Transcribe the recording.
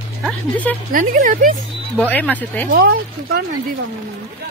Hah, ndi sih? Lah niki habis. Mboke maksudnya? Wah, bukan nanti wong ngomong.